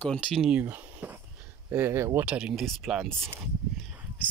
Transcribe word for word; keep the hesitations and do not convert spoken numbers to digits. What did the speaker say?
Continue uh, watering these plants.